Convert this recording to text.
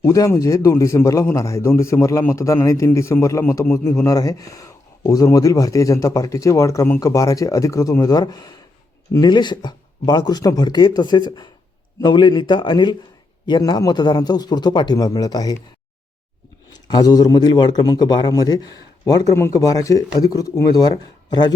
उद्या म्हणजे 2 डिसेंबरला होणार आहे. 2 डिसेंबरला मतदान आणि 3 डिसेंबरला मतमोजणी होणार आहे. ओझरमधील भारतीय जनता पार्टीचे वार्ड क्रमांक 12चे अधिकृत उमेदवार निलेश बाळकृष्ण भडके तसेच नवले नीता अनिल यांना मतदारांचा उत्स्फूर्त पाठिंबा मिळत आहे. आज ओझरमधील वार्ड क्रमांक 12मध्ये वार्ड क्रमांक 12चे अधिकृत उमेदवार राजू.